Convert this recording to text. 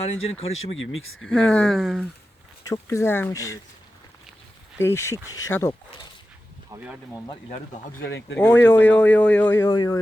Narenciyenin karışımı gibi, mix gibi. Yani. Ha, çok güzelmiş. Evet. Değişik şadok. Havyar limonlar ileride daha güzel renkleri göreceğiz Oy oy ama. oy oy oy oy oy.